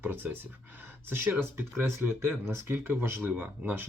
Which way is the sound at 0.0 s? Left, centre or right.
Right.